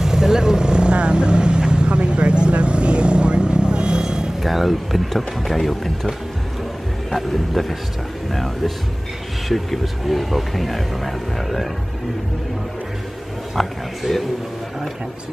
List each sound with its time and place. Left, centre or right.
0.0 s vehicle: centre
4.4 s speech: centre
13.6 s speech: centre